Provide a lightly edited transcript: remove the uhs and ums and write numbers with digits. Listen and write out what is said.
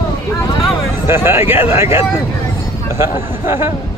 I got them.